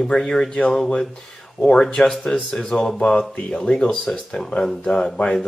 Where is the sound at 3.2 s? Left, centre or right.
Left.